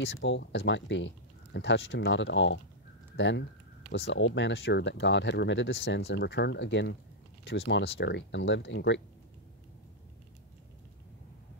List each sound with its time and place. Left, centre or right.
0.0 s speech: left